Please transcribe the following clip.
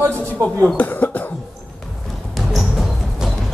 Chodzi ci po piłkę.